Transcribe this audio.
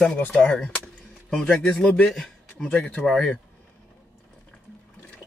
Stomach gonna start hurting. I'm gonna drink this a little bit. I'm gonna drink it to right here.